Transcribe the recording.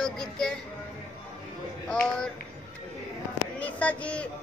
लोकगीत के। और निशा जी।